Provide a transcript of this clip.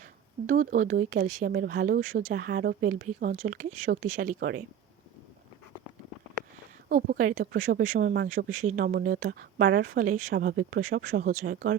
দুধ ও দই ক্যালসিয়ামের ভালো উৎস, যা হাড় ও পেলভিক অঞ্চলকে শক্তিশালী করে। উপকারিতা: প্রসবের সময় মাংসপেশির নমনীয়তা বাড়ার ফলে স্বাভাবিক প্রসব সহজ হয়।